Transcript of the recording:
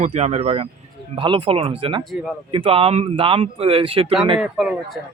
মতি আমের বাগান ভালো ফলন হয়েছে না? জি, ভালো। কিন্তু আম দাম সে তুলনায় দামে ফলন হচ্ছে না।